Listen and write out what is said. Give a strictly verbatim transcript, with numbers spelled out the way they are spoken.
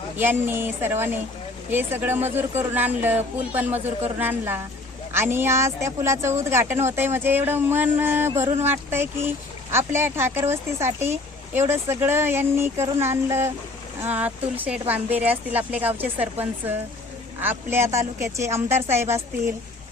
यांनी सर्वांनी हे सगळं मजूर करून आणलं, पूल पण मजूर करून आणला आणि आज त्या पुलाचं उद्घाटन होतंय, म्हणजे एवढं मन भरून वाटतंय की आपल्या ठाकर वस्तीसाठी एवढं सगळं यांनी करून आणलं. अं, अतुल शेठ भांबेरे असतील, आपले गावचे सरपंच, आपल्या तालुक्याचे आमदार साहेब असतील.